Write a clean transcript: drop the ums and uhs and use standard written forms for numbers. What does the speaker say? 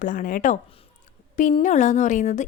ആണ് കേട്ടോ. പിന്നെ ഉള്ളതെന്ന് പറയുന്നത്.